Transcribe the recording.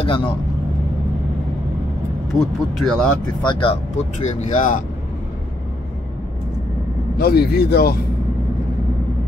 Lagano. Put putuje Latifaga, putujem i ja. Novi video.